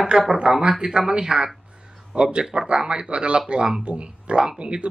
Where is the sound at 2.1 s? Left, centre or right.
Right.